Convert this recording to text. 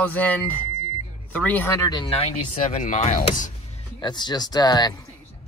397 miles. That's just,